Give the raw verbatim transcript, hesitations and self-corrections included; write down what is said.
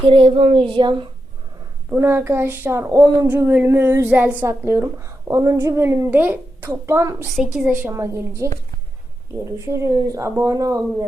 Kere yapamayacağım. Bunu arkadaşlar onuncu bölümü özel saklıyorum. onuncu bölümde toplam sekiz aşama gelecek. Görüşürüz. Abone olun.